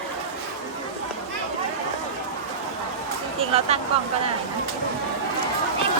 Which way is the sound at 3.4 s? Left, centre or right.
Centre.